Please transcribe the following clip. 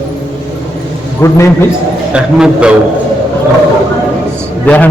Good name, please. Ahmed Dawood. ഇദ്ദേഹം.